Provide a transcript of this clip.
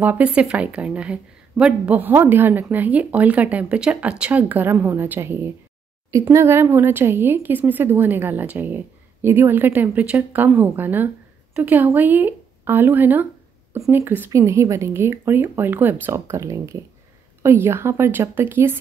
वापस से फ्राई करना है। बट बहुत ध्यान रखना है, ये ऑयल का टेम्परेचर अच्छा गर्म होना चाहिए। इतना गर्म होना चाहिए कि इसमें से धुआं निकालना चाहिए। यदि ऑयल का टेम्परेचर कम होगा ना तो क्या होगा, ये आलू है ना उतने क्रिस्पी नहीं बनेंगे और ये ऑयल को एब्जॉर्ब कर लेंगे। और यहाँ पर जब तक ये